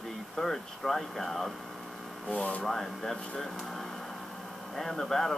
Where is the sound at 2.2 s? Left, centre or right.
Left.